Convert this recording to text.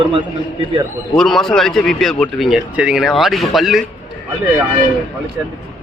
ஒரு மாதம் கழிச்சு பிபிஆர் போட்டு. ஒரு மாதம் கழிச்சு பிபிஆர் போட்டுருவீங்க. சரிங்கண்ணே. ஆடு இப்போ பல்லு? பல்லு சேர்ந்துச்சு.